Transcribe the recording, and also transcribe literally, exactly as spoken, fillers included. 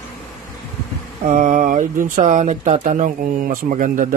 Uh, dun sa nagtatanong kung mas maganda daw.